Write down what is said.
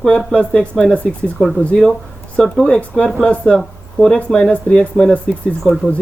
Square plus x minus 6 is equal to 0. So 2x square plus 4x minus 3x minus 6 is equal to.